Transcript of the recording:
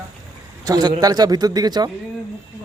চল চল, তাহলে চ ভিতর দিকে চ।